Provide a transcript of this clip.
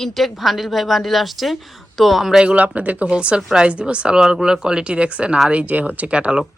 Intact bundle by bundle আসছে। তো আমরা এগুলো আপনাদেরকে হোলসেল প্রাইস দিব। সালোয়ারগুলোর কোয়ালিটি দেখছেন, আর এই যে হচ্ছে ক্যাটালগ।